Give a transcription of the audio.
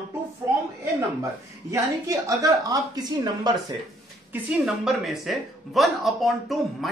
2 from a number, यानी कि अगर आप किसी नंबर में से 1/2।